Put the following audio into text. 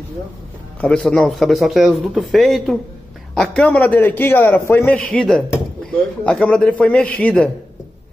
Cabeça não, cabeçote é os dutos feito. A câmara dele aqui, galera, foi mexida. A câmara dele foi mexida.